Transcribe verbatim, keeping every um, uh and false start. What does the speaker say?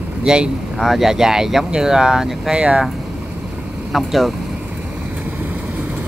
Dây à, dài dài giống như à, những cái à, nông trường.